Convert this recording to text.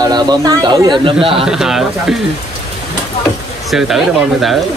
Là bom nguyên tử rồi lắm đó hả? Sư tử đó bom nguyên tử.